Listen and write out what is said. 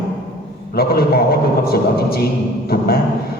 เราก็เลยมองว่าเป็นความสุขเอาจริง ๆ ถูกไหม?